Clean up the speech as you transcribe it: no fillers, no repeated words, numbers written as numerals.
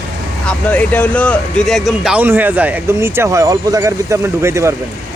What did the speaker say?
আপনার এটা হলো যদি একদম ডাউন হয়ে যায়, একদম নিচে হয়, অল্প জায়গার ভিতরে আপনি ঢুকাইতে পারবেন।